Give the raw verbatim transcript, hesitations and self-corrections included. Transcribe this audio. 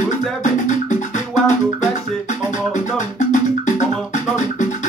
Ó sẹ́bẹ̀ kí wá ló fẹ́ ṣe, ọmọ Ọlọ́run, ọmọ Ọlọ́run.